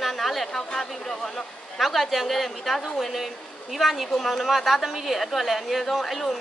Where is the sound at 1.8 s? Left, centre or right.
Centre.